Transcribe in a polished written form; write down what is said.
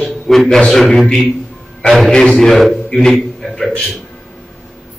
With natural beauty and hence their unique attraction.